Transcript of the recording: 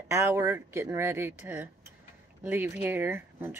Hour getting ready to leave here. I'm